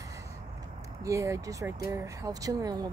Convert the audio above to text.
Yeah, just right there. I was chilling with